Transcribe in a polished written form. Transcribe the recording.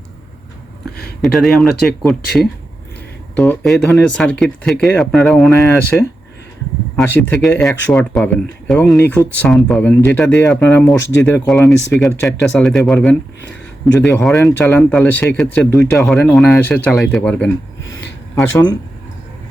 এটা দিয়ে আমরা চেক করছি। তো এই ধরনের সার্কিট থেকে আপনারা অনায়াসে 80 থেকে 100 ওয়াট পাবেন এবং নিখুঁত সাউন্ড পাবেন, যেটা দিয়ে আপনারা মসজিদের কলাম স্পিকার 4টা চালাতে পারবেন। যদি হরেন চালান তাহলে সেই ক্ষেত্রে 2টা হরেন অনায়াসে চালাইতে পারবেন। আসুন।